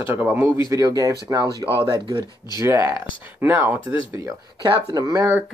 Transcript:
I talk about movies, video games, technology, all that good jazz. Now, onto this video. Captain America.